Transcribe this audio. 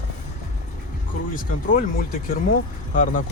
Круїз-контроль, мультикермо, гарна.